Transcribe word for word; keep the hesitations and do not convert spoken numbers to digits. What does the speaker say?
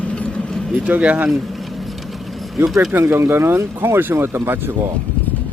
이쪽에 한 육백 평 정도는 콩을 심었던 밭이고.